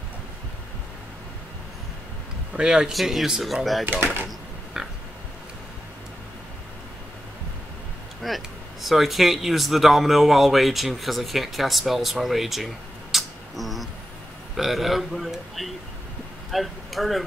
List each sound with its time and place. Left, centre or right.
2.5 s speech: centre
3.8 s speech: right
4.7 s a sound: centre
8.2 s speech: centre